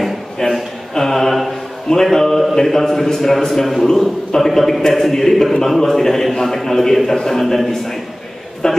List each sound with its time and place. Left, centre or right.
0.4 s a sound: centre
0.9 s mantra: centre
1.9 s a man's voice: centre